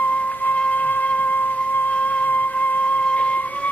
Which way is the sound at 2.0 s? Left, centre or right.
Left.